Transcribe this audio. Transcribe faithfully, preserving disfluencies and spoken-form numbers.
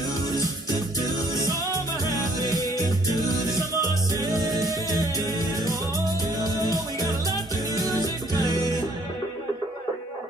Some are happy, some are sad. Oh, we gotta let the music play.